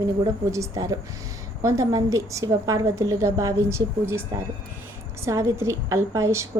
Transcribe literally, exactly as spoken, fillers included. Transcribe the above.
కూడా పూజిస్తారు. కొంతమంది శివపార్వతులుగా భావించి పూజిస్తారు. సావిత్రి అల్పాయుష్కురాలు.